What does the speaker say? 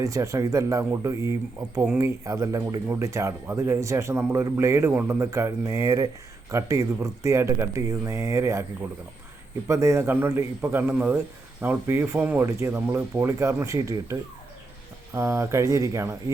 ശേഷം ഇതെല്ലാം അങ്ങോട്ട് ഈ പൊങ്ങി അതെല്ലാം കൂടി ഇങ്ങോട്ട് ചാടും. അത് കഴിഞ്ഞ ശേഷം നമ്മളൊരു ബ്ലേഡ് കൊണ്ടുവന്ന് നേരെ കട്ട് ചെയ്ത് വൃത്തിയായിട്ട് കട്ട് ചെയ്ത് നേരെ ആക്കി കൊടുക്കണം. ഇപ്പം എന്ത് ചെയ്യുന്ന കണ്ടുകൊണ്ട് ഇപ്പോൾ കാണുന്നത് നമ്മൾ പി ഫോം അടിച്ച് നമ്മൾ പോളികാർബൺ ഷീറ്റ് ഇട്ട് കഴിഞ്ഞിരിക്കുകയാണ്.